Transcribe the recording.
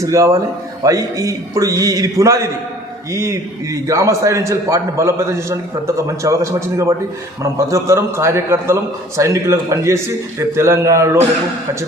కావాలి. ఇప్పుడు ఇది పునాది. ఇది ఈ గ్రామ స్థాయి నుంచి పార్టీని బలోపేతం చేయడానికి ప్రతి ఒక్క మంచి అవకాశం వచ్చింది కాబట్టి మనం ప్రతి ఒక్కరం కార్యకర్తలం సైనికులకు పనిచేసి రేపు తెలంగాణలో రేపు ఖచ్చితంగా.